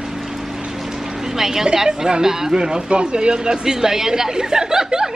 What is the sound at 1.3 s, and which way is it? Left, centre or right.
A woman's voice, centre.